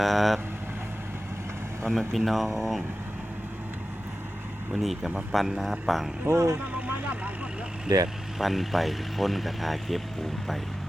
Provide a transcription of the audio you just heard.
ับ พ่อแม่พี่น้อง มื้อนี้ก็มาปั่นนาปัง โอ้ แดด ปั่นไป คนก็ท่าเก็บปูไป